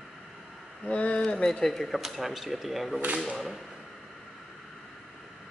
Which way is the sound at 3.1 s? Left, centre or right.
Centre.